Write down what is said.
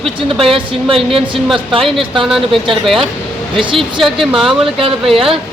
అనిపించింది భయ్య cinema. Indian cinema స్థాయిని స్థానాన్ని పెంచాడు భయ్య. రిషబ్ శెట్టి మామూలు కాదు భయ్య.